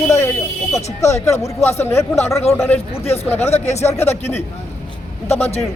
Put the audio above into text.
ఒక చుక్క ఎక్కడ మురికి వాసన లేకుండా under ground drainage పూర్తి చేసుకున్న కనుక కేసీఆర్కే దక్కింది. ఇంత మంచి.